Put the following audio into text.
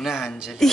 Angeli.